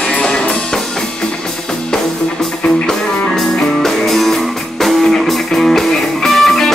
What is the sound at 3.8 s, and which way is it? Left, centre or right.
Music, centre.